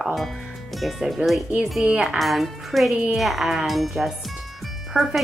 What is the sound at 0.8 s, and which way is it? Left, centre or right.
Speech, centre.